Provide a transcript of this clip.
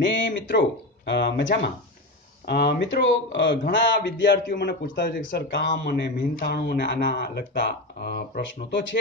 ને મિત્રો, મજામાં? મિત્રો, ઘણા વિદ્યાર્થીઓ મને પૂછતા હોય છે કે સર, કામ અને મહેનતાણું અને આના લગતા પ્રશ્નો તો છે.